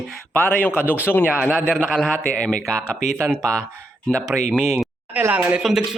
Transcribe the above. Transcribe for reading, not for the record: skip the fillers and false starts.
Para yung kadugsong niya, another na kalahati ay may kakapitan pa na framing. Kailangan itong